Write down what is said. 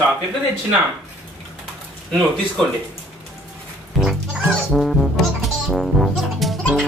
చాక్లెట్లు తెచ్చినా, నువ్వు తీసుకోండి.